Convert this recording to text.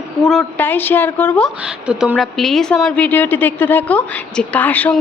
পুরোটাই শেয়ার করব। তো তোমরা প্লিজ আমার ভিডিওটি দেখতে থাকো যে কার সঙ্গে।